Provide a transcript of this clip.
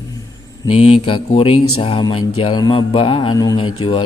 Ni ka kuring saha manjalma ba'a anu ngajual.